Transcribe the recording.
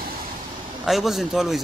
I wasn't always.